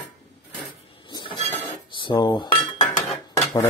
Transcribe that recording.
So what